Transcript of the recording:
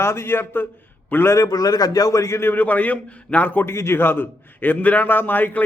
ചേർത്ത് പിള്ളേർ കഞ്ചാവ് വലിക്കേണ്ടി ഇവർ പറയും നാർക്കോട്ടിക് ജിഹാദ്. എന്തിനാണ് ആ നായ്ക്കളെ?